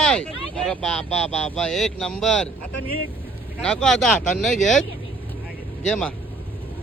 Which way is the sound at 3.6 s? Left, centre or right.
Centre.